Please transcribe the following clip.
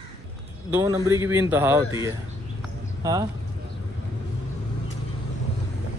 दो नंबरी की भी इंतहा होती है। हाँ।